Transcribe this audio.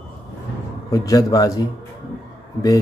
हुज्जतबाजी।